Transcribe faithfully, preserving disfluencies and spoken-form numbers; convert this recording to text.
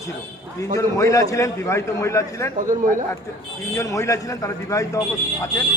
ছিল। তিনজন মহিলা ছিলেন, বিবাহিত মহিলা ছিলেন। কজন মহিলা? এক- তিনজন মহিলা ছিলেন, তারা বিবাহিত অবস্থা আছেন।